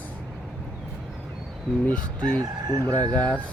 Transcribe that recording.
মিষ্টি কুমড়া গাছ।